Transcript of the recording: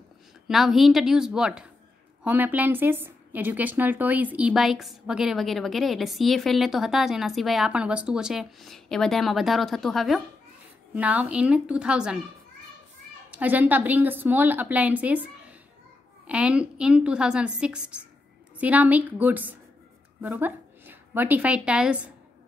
Now he introduce what? Home appliances, educational toys, e bikes વગેરે વગેરે વગેરે. એટલે સીએફએલને તો હતા જ, એના સિવાય આ પણ વસ્તુઓ છે, એ બધા એમાં વધારો થતો આવ્યો. Now in 2000, Ajanta bring small appliances and in 2006 ceramic goods, બરોબર, વિટ્રીફાઈડ ટાઇલ્સ.